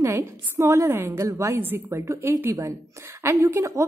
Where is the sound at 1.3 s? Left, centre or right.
Right.